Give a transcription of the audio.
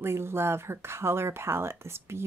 Love her color palette, this